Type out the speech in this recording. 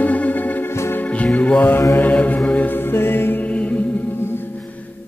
You are everything.